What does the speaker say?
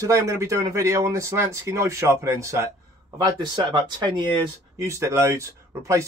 Today I'm going to be doing a video on this Lansky knife sharpening set. I've had this set about 10 years, used it loads, replaced